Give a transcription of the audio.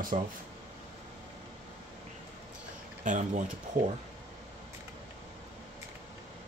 Myself, and I'm going to pour.